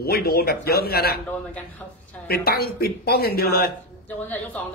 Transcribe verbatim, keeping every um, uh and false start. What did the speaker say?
โดนแบบเยอะเหมือนกันอ่ะ โดนเหมือนกันครับใช่ ปิดตั้งปิดป้องอย่างเดียวเลย โดนแต่ยกสอง